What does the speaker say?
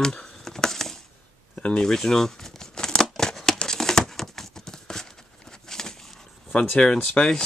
And the original. Frontier in Space.